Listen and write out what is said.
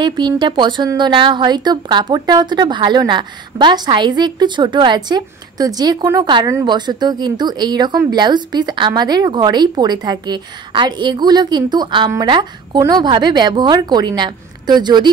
প্রিন্টটা পছন্দ না, হয়তো কাপড়টা অতটা ভালো না বা সাইজে একটু ছোট আছে, তো যে কোনো কারণবশত কিন্তু এই রকম ব্লাউজ পিস আমাদের ঘরেই পড়ে থাকে, আর এগুলো কিন্তু আমরা কোনোভাবে ব্যবহার করি না। তো যদি